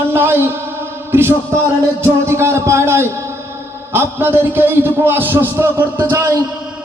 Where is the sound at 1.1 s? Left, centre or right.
Right.